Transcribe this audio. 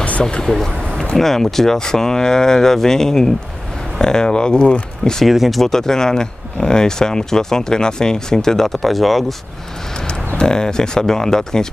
Tricolor. Não, a motivação já vem logo em seguida que a gente voltou a treinar, né? Isso é uma motivação, treinar sem ter data para jogos, sem saber uma data que a gente